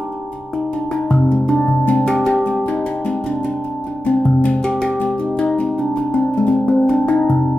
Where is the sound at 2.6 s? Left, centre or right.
Left.